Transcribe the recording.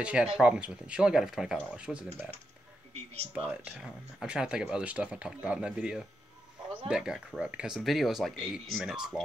She had problems with it. She only got it for $25, which isn't bad. But I'm trying to think of other stuff I talked about in that video that got corrupt, because the video is like 8 minutes long.